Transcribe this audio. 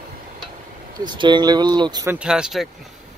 The steering level looks fantastic.